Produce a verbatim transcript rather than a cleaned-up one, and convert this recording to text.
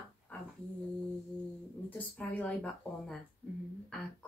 Aby mi to spravila iba ona. Mm-hmm. Ako